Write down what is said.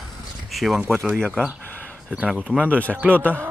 Llevan 4 días acá, se están acostumbrando. Esa es Clota.